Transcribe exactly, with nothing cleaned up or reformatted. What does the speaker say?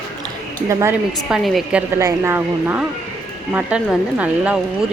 இந்த மாதிரி மிக்ஸ் பண்ணி வைக்கிறதுல என்ன ஆகும்னா மட்டன் வந்து நல்லா ஊறி.